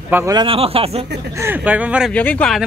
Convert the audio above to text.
Bago lang ako kaso. May pa-review kay kuan.